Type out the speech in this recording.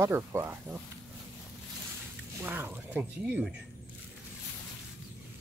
Butterfly, huh? Wow, that thing's huge.